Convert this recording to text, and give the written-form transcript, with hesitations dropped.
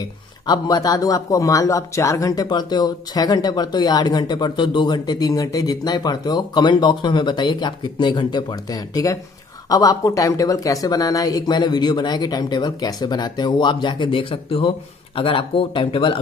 अब बता दूं आपको, मान लो आप 4 घंटे पढ़ते हो, 6 घंटे पढ़ते हो या 8 घंटे पढ़ते हो, 2 घंटे, 3 घंटे, जितना ही पढ़ते हो, कमेंट बॉक्स में हमें बताइए कि आप कितने घंटे पढ़ते हैं, ठीक है। अब आपको टाइम टेबल कैसे बनाना है, एक मैंने वीडियो बनाया कि टाइम टेबल कैसे बनाते हैं, वो आप जाके देख सकते हो अगर आपको टाइम टेबल।